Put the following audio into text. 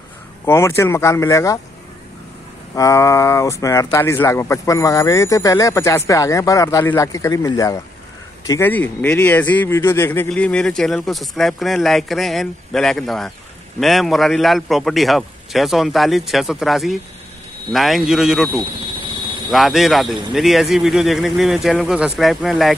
Commercial मकान मिलेगा उसमें 48 लाख में, 55 मंगा रहे थे पहले, 50 पे आ गए हैं, पर 48 लाख के करीब मिल जाएगा। ठीक है जी। मेरी ऐसी वीडियो देखने के लिए मेरे चैनल को सब्सक्राइब करें, लाइक करें and bell icon दबाएं। मैं मुरारी लाल प्रॉपर्टी हब, 639 683 9002। राधे राधे। मेरी ऐसी वीडियो देखने के लिए मेरे चैनल को सब्सक्राइब करें, लाइक।